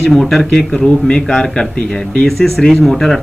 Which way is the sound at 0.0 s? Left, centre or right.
Centre.